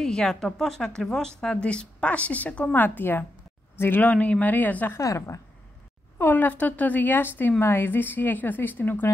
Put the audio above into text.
Για το πώς ακριβώς θα τη σπάσει σε κομμάτια, δηλώνει η Μαρία Ζαχάροβα. Όλο αυτό το διάστημα η Δύση έχει ωθεί στην Ουκρανία.